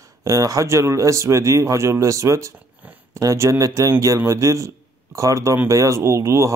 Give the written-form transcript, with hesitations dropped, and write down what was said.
Hacerül Esvedi, Hacerül Esved cennetten gelmedir. Kardan beyaz olduğu